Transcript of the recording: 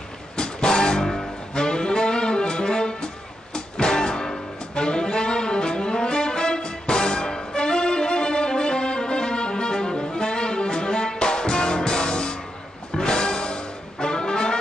(no speech)